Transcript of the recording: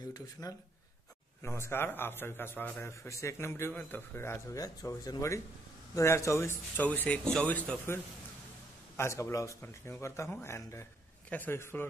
YouTube channel. नमस्कार, आप सभी का स्वागत है फिर से एक नए वीडियो में। तो फिर आज हो गया 24 जनवरी 2024, 24/1/24। तो फिर आज का ब्लॉग कंटिन्यू करता हूँ एंड कैसे एक्सप्लोर।